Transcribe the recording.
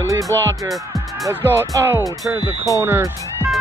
Lead blocker. Let's go. Oh, turns the corners.